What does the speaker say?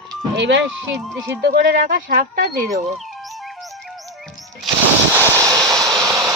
এবার সিদ্ধ করে রাখা শাকটা দিয়ে দেবো।